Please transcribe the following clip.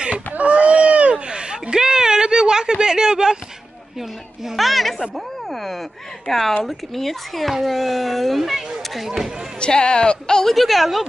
Oh, girl, I've been walking back there about. Ah, that's a bomb. Y'all, look at me and Tara. Child. Oh, we do got a little.